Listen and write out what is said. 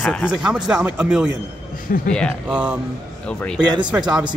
He's like, how much is that? I'm like, a million. Yeah. Over 8,000. But yeah, this effect's obviously